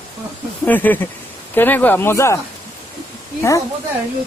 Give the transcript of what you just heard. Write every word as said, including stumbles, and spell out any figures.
কেনেকুৱা মজা?